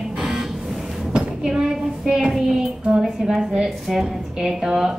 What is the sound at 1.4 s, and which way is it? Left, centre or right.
A woman's voice, centre.